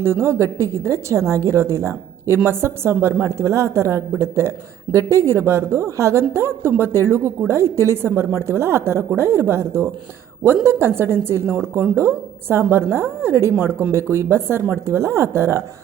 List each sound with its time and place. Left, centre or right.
0.0 s a woman's voice: right